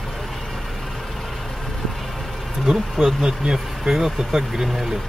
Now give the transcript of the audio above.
Группы однодневки когда-то так гремели.